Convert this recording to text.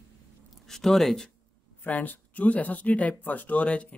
Storage. Friends, choose SSD type for storage.